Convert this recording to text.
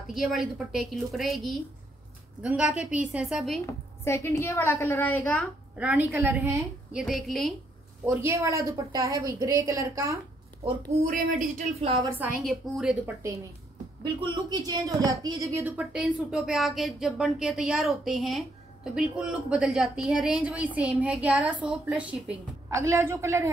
ये वाली दुपट्टे की लुक रहेगी। गंगा के पीस है सब। सेकंड ये वाला कलर आएगा, रानी कलर है, ये देख लें। और ये वाला दुपट्टा है वही ग्रे कलर का, और पूरे में डिजिटल फ्लावर्स आएंगे पूरे दुपट्टे में। बिल्कुल लुक ही चेंज हो जाती है जब ये दुपट्टे इन सूटों पे आके जब बन के तैयार होते हैं तो बिल्कुल लुक बदल जाती है। रेंज वही सेम है, 1100 प्लस शिपिंग। अगला जो कलर है।